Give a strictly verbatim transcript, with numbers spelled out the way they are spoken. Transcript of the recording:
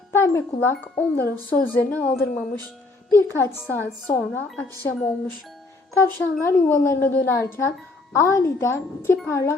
Pembe kulak onların sözlerini aldırmamış. Birkaç saat sonra akşam olmuş. Tavşanlar yuvalarına dönerken aniden iki parlak